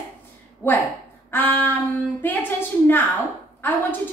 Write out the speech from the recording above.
Well, pay attention now. I want you to